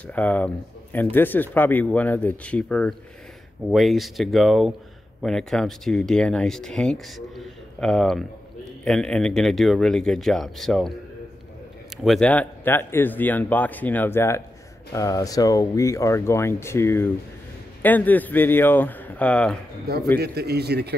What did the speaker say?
And this is probably one of the cheaper ways to go when it comes to deionized tanks, and it's going to do a really good job. So with that, that is the unboxing of that. So we are going to end this video. Don't forget the easy to carry.